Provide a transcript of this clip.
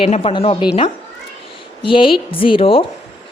என்ன பண்ணணும் அப்படின்னா 80.